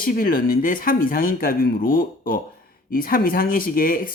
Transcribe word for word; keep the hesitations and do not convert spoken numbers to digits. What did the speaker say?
십일 넣었는데 삼 이상인 값이므로 어, 이 삼 이상의 식에 x.